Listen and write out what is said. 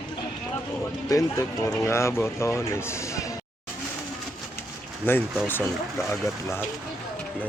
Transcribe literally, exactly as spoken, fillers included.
twenty-four nga botones. nine thousand kaagad lahat.